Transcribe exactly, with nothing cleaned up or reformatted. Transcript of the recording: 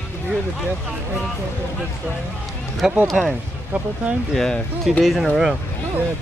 Did you hear the Jets training camp in Good Brian? Couple times. Couple times? Yeah, two days in a row. Yeah.